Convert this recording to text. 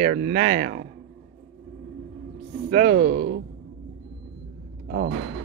Now. So, oh.